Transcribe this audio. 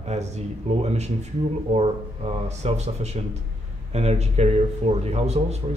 As the low emission fuel or self-sufficient energy carrier for the households, for